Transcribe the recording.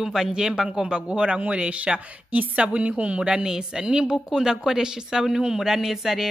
Njye mba ngomba guhora nkoresha isabune ihumura neza. Nimba ukunda gukoresha isabune ihumura neza rero.